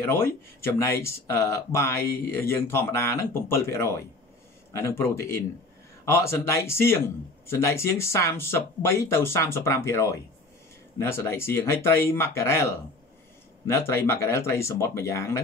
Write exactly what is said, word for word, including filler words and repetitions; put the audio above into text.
រយ ចំណែកបាយយើងធម្មតាហ្នឹងប្រាំពីរភាគរយ អានឹងប្រូតេអ៊ីន។ អសណ្ដែកសៀង សណ្ដែកសៀងសាមសិបបីទៅសាមសិបប្រាំភាគរយណា សណ្ដែកសៀង។ ហើយត្រីម៉ាការ៉ែលណា ត្រីម៉ាការ៉ែល ត្រីសមុទ្រមួយយ៉ាងហ្នឹង។